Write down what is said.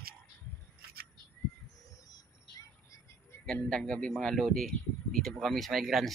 Gandang gabi mga lodi. Dito po kami sa may Grand.